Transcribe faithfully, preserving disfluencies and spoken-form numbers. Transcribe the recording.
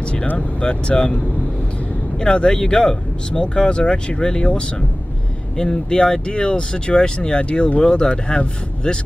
You know, but um, you know, there you go. Small cars are actually really awesome. In the ideal situation, the ideal world, I'd have this.